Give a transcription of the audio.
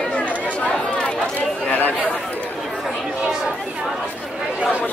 Yeah, that's.